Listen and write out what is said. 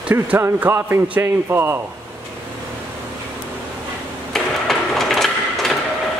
2-ton coughing chain fall.